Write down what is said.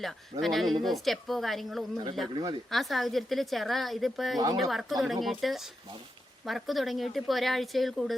കനാലിൽ നിന്ന് സ്റ്റെപ്പോ കാര്യങ്ങളോ ഒന്നുമില്ല. ആ സാഹചര്യത്തിൽ ചിറ ഇതിപ്പോൾ ഇതിന്റെ വർക്ക് തുടങ്ങിയിട്ട് ഇപ്പോൾ ഒരാഴ്ചയിൽ കൂടുതൽ.